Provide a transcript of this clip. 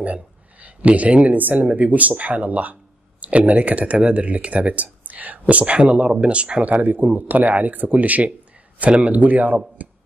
إيمانه. ليه؟ لأن الإنسان لما بيقول سبحان الله الملائكة تتبادر لكتابتها، وسبحان الله ربنا سبحانه وتعالى بيكون مطلع عليك في كل شيء. فلما تقول يا رب.